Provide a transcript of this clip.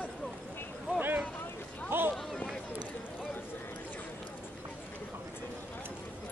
Halt.